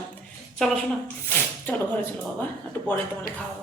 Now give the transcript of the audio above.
চলো শোনা, চলো ঘরে চলো বাবা, একটু পরে তোমার খাওয়াবো।